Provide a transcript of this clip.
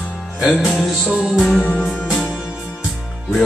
And this old world.